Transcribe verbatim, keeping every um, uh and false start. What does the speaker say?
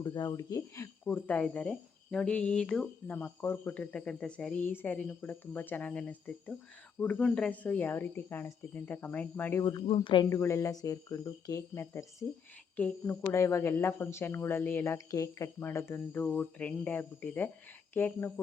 ಹುಡುಗ ಹುಡುಗಿ ಕೂರ್ತಾ ಇದ್ದಾರೆ. ನೋಡಿ, ಇದು ನಮ್ಮ ಅಕ್ಕವ್ರು ಕೊಟ್ಟಿರ್ತಕ್ಕಂಥ ಸ್ಯಾರಿ. ಈ ಸ್ಯಾರಿನೂ ಕೂಡ ತುಂಬ ಚೆನ್ನಾಗಿ ಅನ್ನಿಸ್ತಿತ್ತು. ಹುಡುಗನ ಡ್ರೆಸ್ಸು ಯಾವ ರೀತಿ ಕಾಣಿಸ್ತಿದೆ ಅಂತ ಕಮೆಂಟ್ ಮಾಡಿ. ಹುಡುಗನ ಫ್ರೆಂಡ್ಗಳೆಲ್ಲ ಸೇರಿಕೊಂಡು ಕೇಕ್ನ ತರಿಸಿ, ಕೇಕ್ನು ಕೂಡ ಇವಾಗೆಲ್ಲ ಫಂಕ್ಷನ್ಗಳಲ್ಲಿ ಎಲ್ಲ ಕೇಕ್ ಕಟ್ ಮಾಡೋದೊಂದು ಟ್ರೆಂಡೇ ಆಗಿಬಿಟ್ಟಿದೆ. ಕೇಕ್ನು.